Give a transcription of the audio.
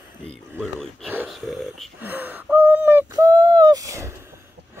He literally just hatched. Oh my gosh.